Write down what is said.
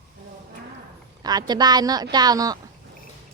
อาจจะได้เนอะเจ้าเนาะ